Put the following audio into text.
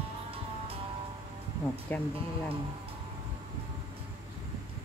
145.